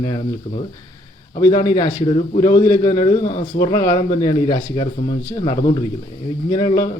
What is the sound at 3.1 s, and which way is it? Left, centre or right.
Speech, left.